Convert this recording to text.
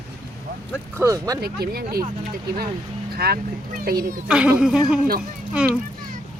มันเขิงมัน แต่กี้มันยังดีแต่กี้มันขาตีนคือเนาะ อืม